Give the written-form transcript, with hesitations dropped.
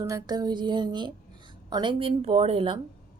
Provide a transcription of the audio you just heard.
একটা ভিডিও নিয়ে অনেক দিন পর এলাম।